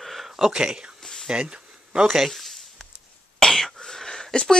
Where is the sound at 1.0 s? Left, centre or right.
Centre.